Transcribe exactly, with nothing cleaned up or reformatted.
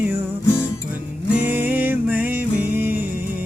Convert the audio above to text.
อยู่ วันนี้ไม่มี